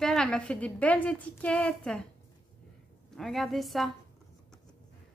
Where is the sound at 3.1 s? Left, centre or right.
Centre.